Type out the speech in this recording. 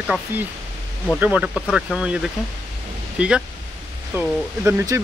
काफ़ी मोटे मोटे पत्थर रखे हुए हैं, ये देखें, ठीक है। तो इधर नीचे।